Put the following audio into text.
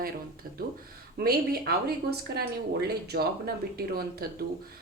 ಇರುವಂಥದ್ದು. May be ಅವರಿಗೋಸ್ಕರ ನೀವು ಒಳ್ಳೆ ಜಾಬ್ನ ಬಿಟ್ಟಿರುವಂಥದ್ದು.